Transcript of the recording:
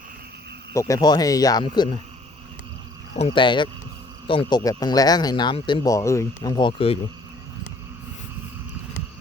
ตกไปพอให้ยามขึ้นนะ ต้องแต่ต้องตกแบบแรงๆให้น้ำเต็มบ่อเอ้ยยังพอเคยอยู่